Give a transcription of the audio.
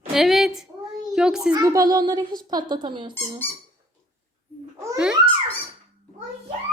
Evet. Yok, siz bu balonları hiç patlatamıyorsunuz. Hı?